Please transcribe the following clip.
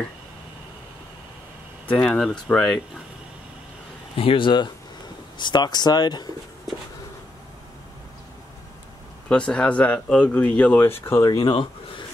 Damn, that looks bright. And here's a stock side. Plus it has that ugly yellowish color, you know.